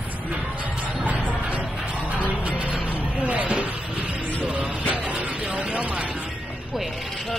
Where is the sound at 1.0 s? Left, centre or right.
Right.